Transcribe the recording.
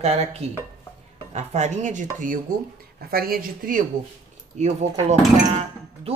Colocar aqui a farinha de trigo. A farinha de trigo, e eu vou colocar